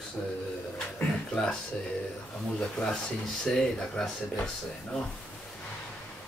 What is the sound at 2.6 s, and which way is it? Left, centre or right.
Speech, centre.